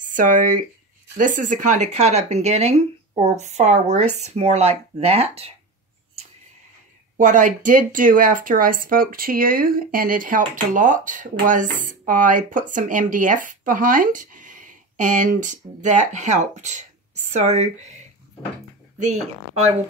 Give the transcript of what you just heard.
So this is the kind of cut I've been getting, or far worse, more like that. What I did do after I spoke to you, and it helped a lot, was I put some MDF behind, and that helped. So I will